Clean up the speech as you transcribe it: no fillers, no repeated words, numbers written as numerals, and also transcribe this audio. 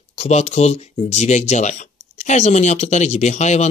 Kubatkul Cibekcala'ya. Her zaman yaptıkları gibi hayvan.